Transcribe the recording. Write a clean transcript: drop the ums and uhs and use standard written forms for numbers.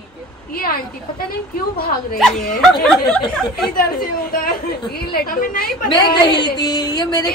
ये आंटी पता नहीं क्यों भाग रही है इधर से उधर। ये लड्डू हमें नहीं पता। मैं गई थी, ये मेरे।